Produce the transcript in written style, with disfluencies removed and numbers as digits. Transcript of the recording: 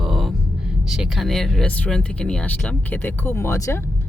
সেখানে রেস্টুরেন্ট থেকে নিয়ে আসলাম, খেতে খুব মজা।